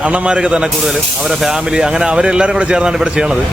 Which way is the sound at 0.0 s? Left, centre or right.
Right.